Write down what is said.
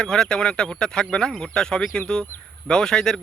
ঘরে তেমন একটা ভুট্টা থাকবে না, ভুট্টা সবই কিন্তু ব্যবসায়ীদের।